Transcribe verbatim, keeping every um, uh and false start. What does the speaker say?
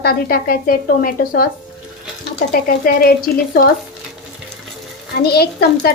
आधी टाकायचं आहे टोमॅटो सॉस, आता टाकायचं आहे red chilli sauce आणि एक चमचा.